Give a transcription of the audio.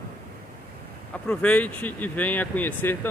Aproveite e venha conhecer também.